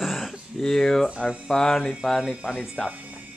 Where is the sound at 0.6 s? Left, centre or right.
Centre.